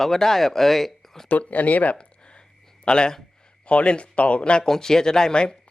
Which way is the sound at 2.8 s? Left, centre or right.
Left.